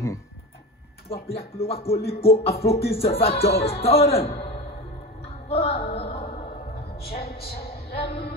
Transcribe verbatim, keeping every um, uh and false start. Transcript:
Tell them.